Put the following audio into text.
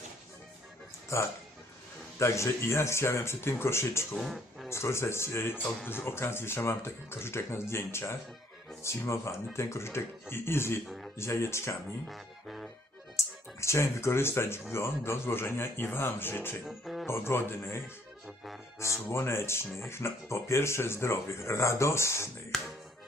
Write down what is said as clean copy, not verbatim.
Tak. Także i ja chciałem przy tym koszyczku skorzystać z okazji, że mam taki koszyczek na zdjęciach sfilmowany, ten koszyczek i Easy z jajeczkami. Chciałem wykorzystać go do złożenia i Wam życzeń pogodnych, słonecznych, no po pierwsze zdrowych, radosnych.